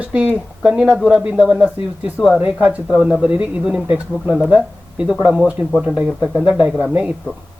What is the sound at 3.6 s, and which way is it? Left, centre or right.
Speech, centre.